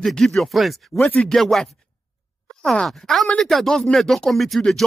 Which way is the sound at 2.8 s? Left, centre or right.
Centre.